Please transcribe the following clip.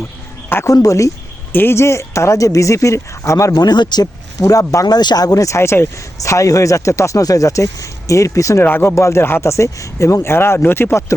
এখন বলি, এই যে তারা যে বিজেপির, আমার মনে হচ্ছে পুরা বাংলাদেশে আগুনে ছাই ছাই ছাই হয়ে যাচ্ছে, তছনছ হয়ে যাচ্ছে, এর পিছনে রাঘব বোয়ালদের হাত আছে এবং এরা নথিপত্র।